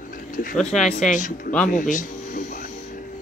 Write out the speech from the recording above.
What should I say? Bumblebee.